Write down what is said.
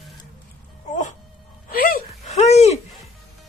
โอ้เฮ้ย เฮ้ย